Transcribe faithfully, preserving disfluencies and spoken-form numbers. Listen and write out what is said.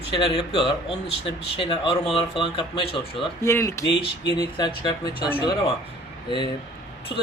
Bir şeyler yapıyorlar. Onun içine bir şeyler, aromalar falan katmaya çalışıyorlar. Yenilik. Değişik yenilikler çıkartmaya çalışıyorlar ama e,